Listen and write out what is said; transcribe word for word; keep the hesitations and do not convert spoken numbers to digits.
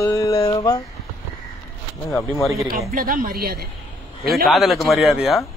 சொல்லவா? என்னங்க அப்படி மறைக்கிறீங்க? அவ்வளவுதான் மரியாதை. இது காதலுக்கு மரியாதையா?